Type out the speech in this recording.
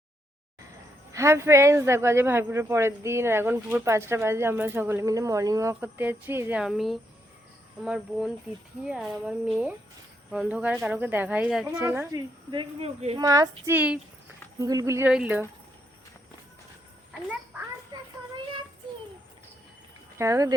হ্যাঁ ফ্রেন্ডস, দেখো আজ ভাইফোঁটার পরের দিন, আর এখন ভোর 5টা বাজে। আমরা সকলে মিলে মর্নিং ওয়াক করতে যাচ্ছি। এই যে আমি, আমার বোন তিথি আর আমার মেয়ে। অন্ধকারে কারোকে দেখাই যাচ্ছে না। মা আসছি, গুলগুলি রইলো। কারোকে।